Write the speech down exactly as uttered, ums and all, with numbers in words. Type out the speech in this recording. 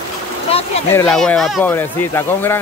Mire la hueva, pobrecita, con gran...